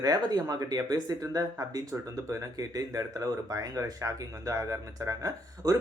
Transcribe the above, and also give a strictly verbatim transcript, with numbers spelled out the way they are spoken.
ரேவதி அம்மா கிட்டயா பேசிட்டு இருந்த அப்படின்னு சொல்லிட்டு வந்து பார்த்தீங்கன்னா கேட்டு இந்த இடத்துல ஒரு பயங்கர ஷாக்கிங் வந்து ஆக ஆரம்பிச்சுறாங்க. ஒரு.